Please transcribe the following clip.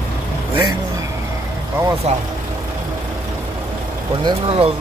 Bueno, vamos a ponernos los